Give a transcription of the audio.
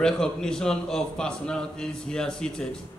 Recognition of personalities here seated.